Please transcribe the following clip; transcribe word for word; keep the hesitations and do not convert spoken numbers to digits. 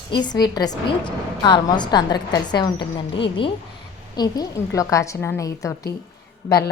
ఈ sweet recipe almost అందరికీ తెలిసే ఉంటుందండి. ఇది ఇది ఇంట్లో కాచిన నెయ్యితోటి బెల్లం.